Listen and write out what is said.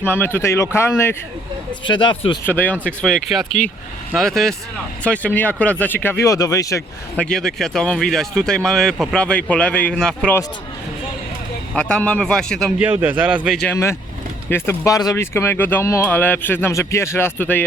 Mamy tutaj lokalnych sprzedawców sprzedających swoje kwiatki, no ale to jest coś, co mnie akurat zaciekawiło do wejścia na giełdę kwiatową. Widać, tutaj mamy po prawej, po lewej na wprost, a tam mamy właśnie tą giełdę, zaraz wejdziemy. Jest to bardzo blisko mojego domu, ale przyznam, że pierwszy raz tutaj.